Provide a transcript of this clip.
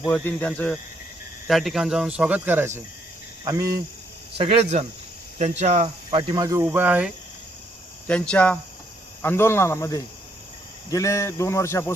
पद्धतीने त्यांचं त्या ठिकाणी जाऊन स्वागत करायचं. आम्ही सगळेच जण त्यांच्या पाठीमागे उभे आहे. त्यांच्या आंदोलनामध्ये गेले 2 वर्षापासून.